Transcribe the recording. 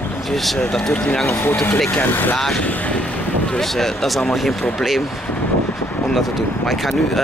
Dus dat duurt niet lang, een foto klikken en klaar. Dus dat is allemaal geen probleem om dat te doen. Maar ik ga nu